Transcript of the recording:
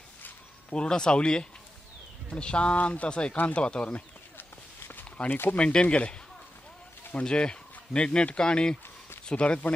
पूर्ण सावली आहे आणि शांत असं एकांत वातावरण आहे आणि खूप मेंटेन केलं आहे, म्हणजे नीटनेटका आणि सुधारितपणे.